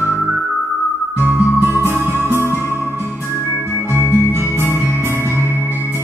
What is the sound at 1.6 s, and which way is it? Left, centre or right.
Music, right.